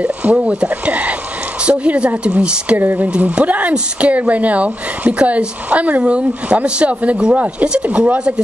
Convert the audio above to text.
We're with our dad. So he doesn't have to be scared of everything. But I'm scared right now because I'm in a room by myself in the garage. Isn't the garage like the